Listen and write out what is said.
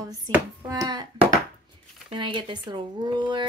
The seam flat. Then I get this little ruler.